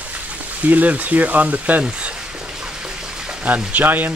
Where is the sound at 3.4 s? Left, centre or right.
Right.